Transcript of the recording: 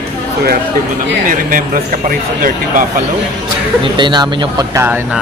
Swerte mo naman, may remembrance ka pa rin sa Dirty Buffalo. Hintay namin yung pagkain.